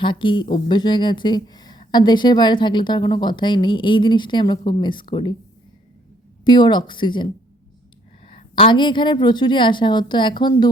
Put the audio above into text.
থাকি, অভ্যেস হয়ে গেছে। আর দেশের বাইরে থাকলে তো আর কোনো কথাই নেই। এই জিনিসটাই আমরা খুব মিস করি, পিওর অক্সিজেন। আগে এখানে প্রচুরই আসা হতো, এখন 2